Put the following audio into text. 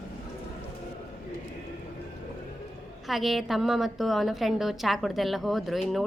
ಹಾಗೆ ತಮ್ಮ ಮತ್ತು ಅವನ ಫ್ರೆಂಡು ಚಹಾ ಕುಡ್ದೆಲ್ಲ ಹೋದರು. ಇನ್ನು.